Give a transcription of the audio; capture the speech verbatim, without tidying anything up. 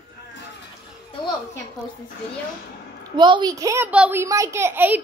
So what? We can't post this video? Well, we can, but we might get